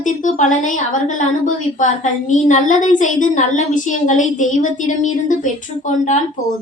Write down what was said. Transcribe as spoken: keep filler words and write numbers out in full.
பலனை அவர்கள் அனுபவிப்பார்கள். நீ நல்லதை செய்து நல்ல விஷயங்களை தெய்வத்திடமிருந்து பெற்றுக்கொண்டால் போதும்.